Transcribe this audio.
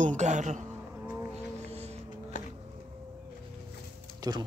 Bongkar. Curang.